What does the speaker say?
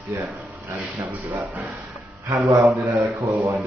Yeah, and you can have a look at that. Hand wound in a coil winder.